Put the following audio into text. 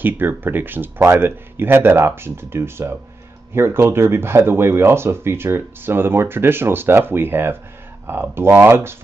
Keep your predictions private. You have that option to do so. Here at GoldDerby, by the way, we also feature some of the more traditional stuff. We have blogs.